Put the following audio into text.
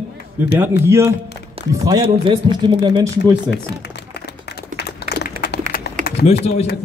Wir werden hier die Freiheit und Selbstbestimmung der Menschen durchsetzen. Ich möchte euch etwas